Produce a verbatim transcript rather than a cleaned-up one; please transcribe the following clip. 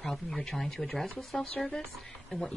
Problem you're trying to address with self-service and what